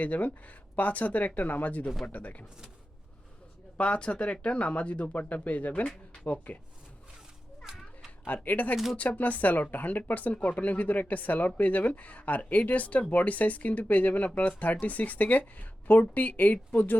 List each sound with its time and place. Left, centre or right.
0.0 s speech: left
3.8 s speech: left
8.3 s speech: left